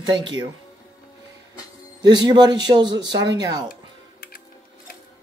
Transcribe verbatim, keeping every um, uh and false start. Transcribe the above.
Thank you. This is your buddy Chills signing out.